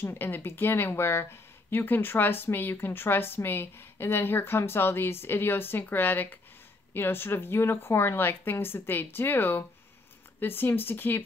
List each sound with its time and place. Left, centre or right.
0.0 s speech: left